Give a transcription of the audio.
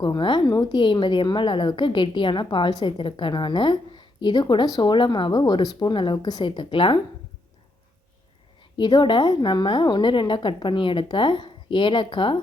150 ml அளவுக்கு கெட்டியான பால் சேர்த்துருக்கேன் நான். இது கூட சோள மாவு ஒரு ஸ்பூன் அளவுக்கு சேர்த்துக்கலாம். இதோட நம்ம 1 2 கட் பண்ணி எடுத்த ஏலக்காய்.